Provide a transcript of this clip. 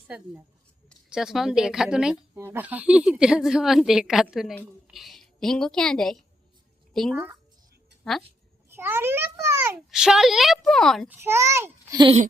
ચશ્મા દેખાતું નહીં, ચશ્મા દેખાતું નહીં. ઢીંગુ ક્યાં જાય? ઢીંગુ, હા, શોલને પણ.